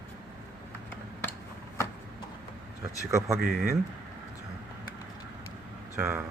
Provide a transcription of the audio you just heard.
자, 지갑 확인. 자,